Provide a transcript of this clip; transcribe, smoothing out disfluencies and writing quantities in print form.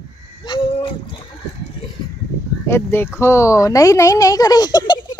ये देखो, नहीं नहीं नहीं करेगी।